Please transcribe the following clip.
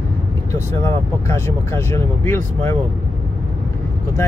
I to sve vama pokažemo kad želimo. Bili smo evo kod.